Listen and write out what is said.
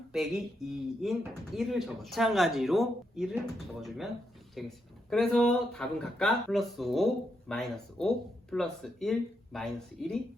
빼기 2인 1을 적어주면 마찬가지로 1을 적어주면 되겠습니다. 그래서 답은 각각 플러스 5, 마이너스 5, 플러스 1, 마이너스 1이.